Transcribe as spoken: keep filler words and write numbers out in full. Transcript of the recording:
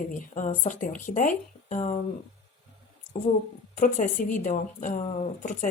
Сорти орхідей. В процесі відео, в процесі.